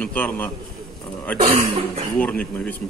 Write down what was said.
Элементарно один дворник на весь.